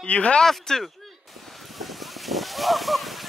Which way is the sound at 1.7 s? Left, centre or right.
Centre.